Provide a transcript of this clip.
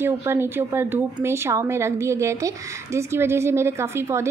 ऊपर नीचे ऊपर धूप में छाँव में रख दिए गए थे, जिसकी वजह से मेरे काफ़ी पौधे।